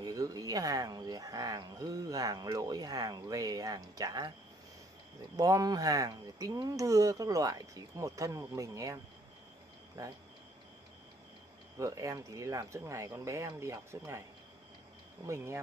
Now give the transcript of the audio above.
Gửi hàng, rồi hàng hư, hàng lỗi, hàng về, hàng trả, rồi bom hàng, rồi kính thưa các loại, chỉ có một thân một mình em. Đấy. Vợ em thì đi làm suốt ngày, con bé em đi học suốt ngày, có mình em.